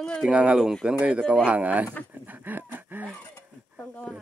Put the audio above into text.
Tinggal ngalungkeun ka itu kawahangan.